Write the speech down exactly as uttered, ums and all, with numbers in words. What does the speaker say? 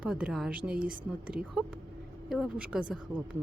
Подражнюю її снутрі, хоп, і ловушка захлопнула.